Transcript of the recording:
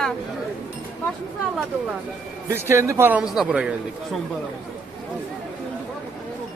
Başımızı alladırlar. Biz kendi paramızla buraya geldik. Son paramızla.